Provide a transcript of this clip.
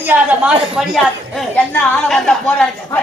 படியாத மாடு படியாது. என்ன ஆன வந்த போறாங்க.